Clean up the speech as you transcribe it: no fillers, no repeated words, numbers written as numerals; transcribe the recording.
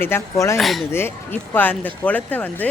தான் குளம் இருந்தது. இப்போ அந்த குளத்தை வந்து